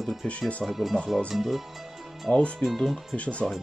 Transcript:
Bir peşəyə sahib olmaq lazımdır. Ausbildung peşə sahibi.